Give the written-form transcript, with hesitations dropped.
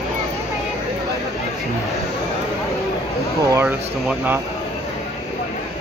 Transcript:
Some cool artists and whatnot.